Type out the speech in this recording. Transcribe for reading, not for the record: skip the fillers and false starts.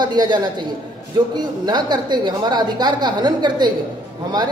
दिया जाना चाहिए, जो कि ना करते हुए हमारा अधिकार का हनन करते हुए हमारे।